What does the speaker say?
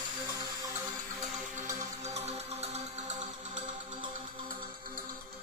(no speech)